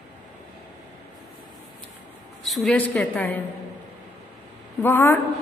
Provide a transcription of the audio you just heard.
सुरेश कहता है, वह।